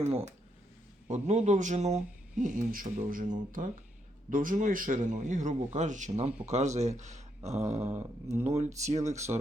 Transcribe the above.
Одну довжину і іншу довжину, так? Довжину і ширину. І, грубо кажучи, нам показує 0,40.